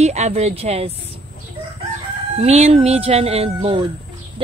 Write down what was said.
Averages: mean, median, and mode.